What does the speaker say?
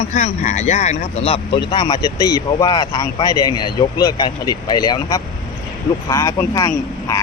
ค่อนข้างหายากนะครับสำหรับ Toyota Majesty เพราะว่าทางป้ายแดงเนี่ยยกเลิกการผลิตไปแล้วนะครับ ลูกค้าค่อนข้างหา